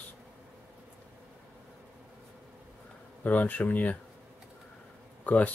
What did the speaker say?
Раньше мне.